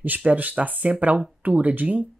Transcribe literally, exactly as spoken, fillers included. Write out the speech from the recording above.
Espero estar sempre à altura de